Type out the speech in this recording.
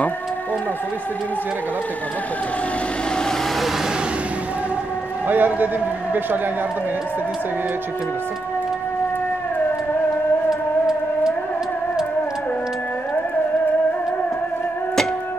Ondan sonra istediğiniz yere kadar tekrardan toplarız. Ayarı dediğim gibi bir 5 alyan yardımıyla istediğin seviyeye çekebilirsin.